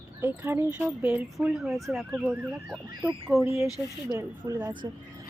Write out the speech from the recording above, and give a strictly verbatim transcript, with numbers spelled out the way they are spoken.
এখানে সব বেলফুল হয়েছে, দেখো বন্ধুরা কত কড়ি এসেছে বেলফুল গাছে।